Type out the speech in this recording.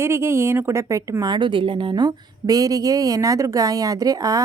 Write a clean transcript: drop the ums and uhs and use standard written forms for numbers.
ಬೇರಿಗೆ ಏನು ಕೂಡ ಪೆಟ್ಟು ಮಾಡುವುದಿಲ್ಲ ನಾನು. ಬೇರಿಗೆ ಏನಾದರೂ ಗಾಯ ಆದರೆ ಆ.